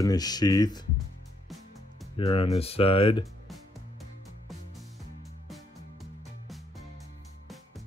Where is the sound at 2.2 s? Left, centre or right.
Left.